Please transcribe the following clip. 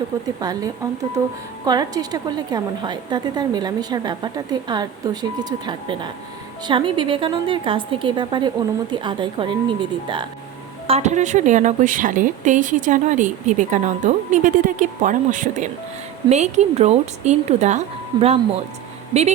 করতে পারলে অন্তত করার চেষ্টা করলে কেমন হয়, তাতে তার মেলামেশার ব্যাপারটাতে আর দোষের কিছু থাকবে না। স্বামী বিবেকানন্দের কাছ থেকে এ ব্যাপারে অনুমতি আদায় করেন নিবেদিতা। 1899 সালের 23শে জানুয়ারি বিবেকানন্দ নিবেদিতাকে পরামর্শ দেন, make inroads into the Brahmos.